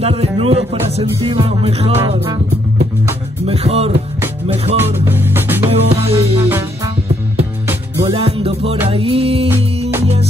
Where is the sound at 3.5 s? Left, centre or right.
Right.